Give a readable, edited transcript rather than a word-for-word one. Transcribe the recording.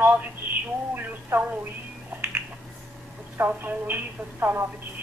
9 de Julho, São Luís, Hospital São Luís, Hospital 9 de